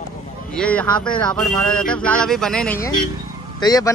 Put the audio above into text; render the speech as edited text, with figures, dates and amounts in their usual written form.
ये यहाँ पे रावण मारा जाता है, फिलहाल अभी बने नहीं है। तो ये बने।